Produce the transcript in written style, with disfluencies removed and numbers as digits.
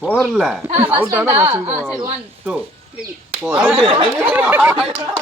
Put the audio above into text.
ஃபோர்ல அவுட் ஆனா ஃபர்ஸ்ட். சரி, 1. 2. 4.